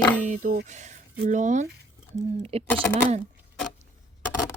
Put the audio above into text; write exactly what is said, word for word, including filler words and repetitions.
물론 음, 예쁘지만.